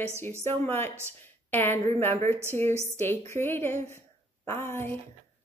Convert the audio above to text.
Miss you so much. And remember to stay creative. Bye.